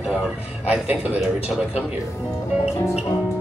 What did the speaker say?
I think of it every time I come here.